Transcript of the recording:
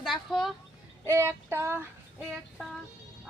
দেখো, এই একটা, এই একটা।